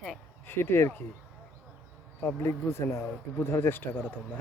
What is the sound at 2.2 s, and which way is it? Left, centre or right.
Speech, left.